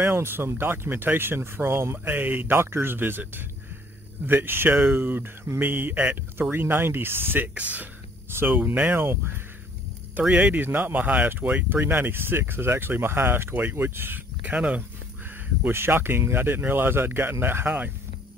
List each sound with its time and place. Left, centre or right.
0.0 s speech: right
10.2 s speech: centre
10.5 s speech: right